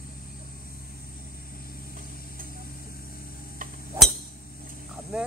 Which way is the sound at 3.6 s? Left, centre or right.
Right.